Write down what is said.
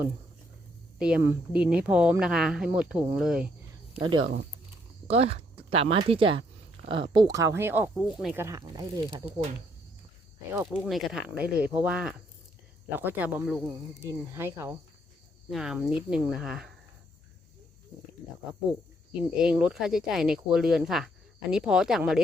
เตรียมดินให้พร้อมนะคะ ให้หมดถุงเลย แล้วเดี๋ยว ก็สามารถที่จะ ปลูกเขาให้ออกลูกในกระถางได้เลยค่ะ ทุกคน ให้ออกลูกในกระถางได้เลย เพราะว่า เราก็จะบำรุงดินให้เขา งามนิดนึงนะคะ แล้วก็ปลูกกินเองลดค่าใช้จ่ายในครัวเรือนค่ะ อันนี้เพาะจากเมล็ด